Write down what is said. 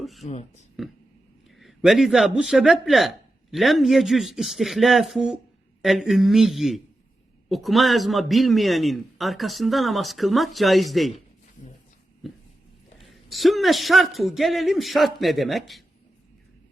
Evet. Velida bu sebeple lem yecüz istihlafu el ümmiyyi. Okuma yazma bilmeyenin arkasında namaz kılmak caiz değil. Evet. Sümme şartu, gelelim şart ne demek?